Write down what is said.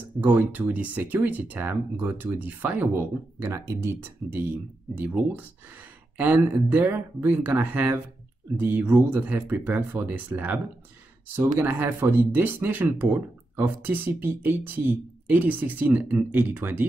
Go into the security tab, go to the firewall, gonna edit the rules, and there we're gonna have the rules that I have prepared for this lab. So we're gonna have for the destination port of TCP 80, 8016 and 8020.